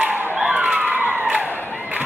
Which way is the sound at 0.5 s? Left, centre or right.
Right.